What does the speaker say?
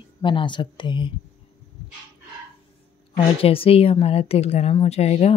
बना सकते हैं। और जैसे ही हमारा तेल गर्म हो जाएगा,